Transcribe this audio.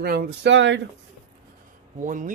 Around the side, 1